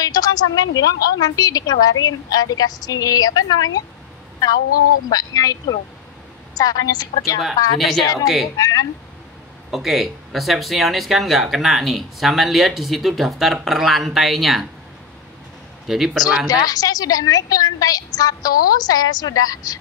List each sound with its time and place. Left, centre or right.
0.0 s a woman's voice: left
5.1 s a woman's voice: left
7.8 s speech: centre
8.5 s a woman's voice: left
9.7 s speech: centre
15.9 s speech: centre
16.4 s a woman's voice: left